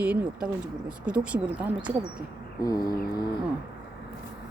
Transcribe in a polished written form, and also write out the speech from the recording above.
얘는 왜 없다 그런지 모르겠어. 그래도 혹시 모르니까 한번 찍어볼게. 어.